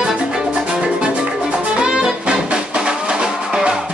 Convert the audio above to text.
(no speech)